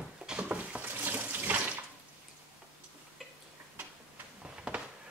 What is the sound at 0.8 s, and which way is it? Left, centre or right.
Water tap, right.